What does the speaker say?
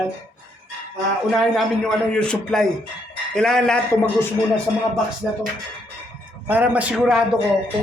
Unahin namin yung supply. Kailangan lahat tumagos muna sa mga box na to para masigurado ko kung